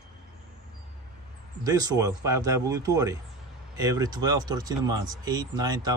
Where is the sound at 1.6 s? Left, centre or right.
Centre.